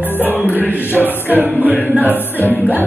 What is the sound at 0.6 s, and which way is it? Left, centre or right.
Music, right.